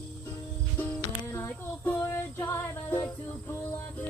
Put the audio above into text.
When I go for a drive, I like to pull up.